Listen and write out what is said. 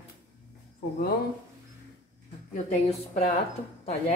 Fogão. Aqui eu tenho os pratos, talher.